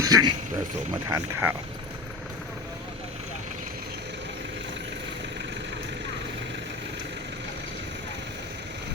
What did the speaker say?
พระสงฆ์มาทานข้าว